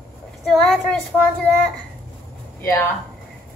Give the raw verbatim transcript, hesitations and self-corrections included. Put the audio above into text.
Do I have to respond to that? Yeah.